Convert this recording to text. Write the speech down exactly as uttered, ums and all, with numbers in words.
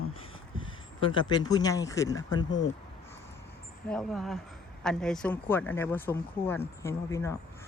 เพิ่นก็เป็นผู้ใหญ่ขึ้นนะเพิ่นฮู้ แล้วว่าอันใดสมควร อันใดบ่สมควร เห็นบ่พี่น้อง